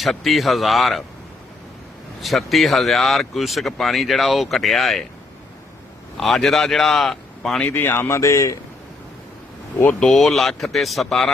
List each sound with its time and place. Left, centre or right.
0.0 s speech: centre
2.2 s speech: centre
6.1 s speech: centre
7.6 s speech: left
8.0 s speech: left
10.0 s speech: centre